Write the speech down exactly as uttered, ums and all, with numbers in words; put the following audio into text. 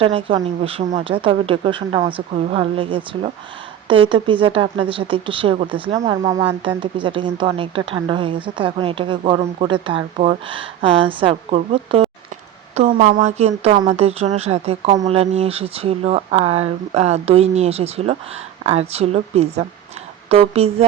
নাকি অনেক বেশি মজা, তবে ডেকোরেশনটা আমার কাছে খুবই ভালো লেগেছিলো। তো এই তো পিৎজাটা আপনাদের সাথে একটু শেয়ার করতেছিলাম। আর মামা আনতে আনতে পিৎজাটা কিন্তু অনেকটা ঠান্ডা হয়ে গেছে, তো এখন এটাকে গরম করে তারপর সার্ভ করব। তো তো মামা কিন্তু আমাদের জন্য সাথে কমলা নিয়ে এসেছিল আর দই নিয়ে এসেছিল, আর ছিল পিৎজা। তো পিৎজা।